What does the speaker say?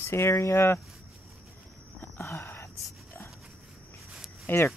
Area. It's either